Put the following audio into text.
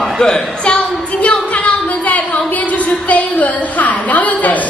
对。像今天我们看到我们在旁边就是飞轮海，然后又在。